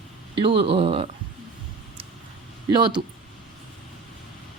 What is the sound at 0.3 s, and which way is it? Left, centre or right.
Speech, centre.